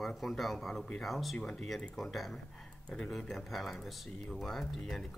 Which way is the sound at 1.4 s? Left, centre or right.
Centre.